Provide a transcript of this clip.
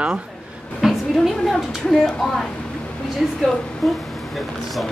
Wait, so we don't even have to turn it on. We just go boop. Yep,